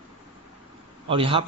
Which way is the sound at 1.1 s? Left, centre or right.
Centre.